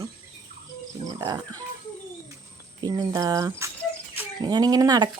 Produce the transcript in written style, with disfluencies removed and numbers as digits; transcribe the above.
പിന്നെന്താ, ഞാനിങ്ങനെ നടക്കും.